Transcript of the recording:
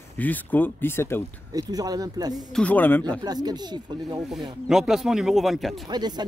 Jusqu'au 17 août. Et toujours à la même place? Toujours à la même place. La place, quel chiffre? Numéro combien? L'emplacement numéro 24. Près des